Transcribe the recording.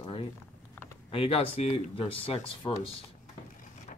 Alright? And you gotta see their sex first.